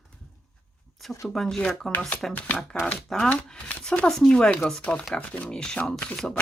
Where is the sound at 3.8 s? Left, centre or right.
Left.